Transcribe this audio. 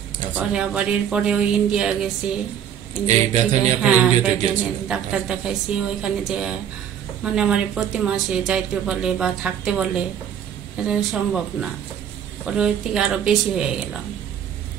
পরে আবার এরপরে ওই ইন্ডিয়া গেছি। এই ব্যথা নিয়ে আপনার ইন্ডিয়াতে গিয়েছিলেন? ডাক্তার দেখাইছি ওইখানে, যে মানে আমার প্রতি মাসে যাইতে বলে বা থাকতে বলে, এটা সম্ভব না। পরে ওই থেকে আরো বেশি হয়ে গেলাম।